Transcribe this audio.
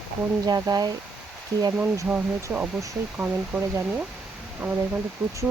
কোন জায়গায় কী এমন ঝড় হয়েছে অবশ্যই কমেন্ট করে জানিও। আমাদের এখানে তো প্রচুর।